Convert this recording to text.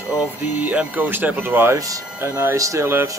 Of the Emco stepper drives, and I still have